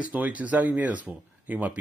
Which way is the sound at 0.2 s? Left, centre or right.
Right.